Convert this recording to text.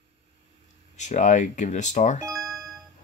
Should I give it a star?